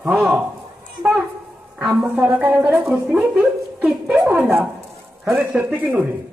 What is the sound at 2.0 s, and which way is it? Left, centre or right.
Speech, centre.